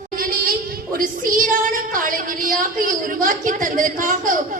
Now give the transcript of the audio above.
நிலையை ஒரு சீரான காலநிலையாக உருவாக்கி தந்ததற்காக.